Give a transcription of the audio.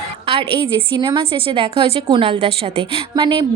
আর এই যে সিনেমা শেষে দেখা হয়েছে কুণালদার সাথে, মানে।